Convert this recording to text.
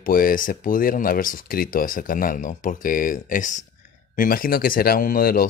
Pues se pudieron haber suscrito a ese canal, ¿no? Porque me imagino que será uno de los